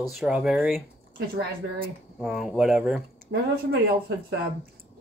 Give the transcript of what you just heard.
Strawberry. It's raspberry. Whatever. That's what somebody else had said.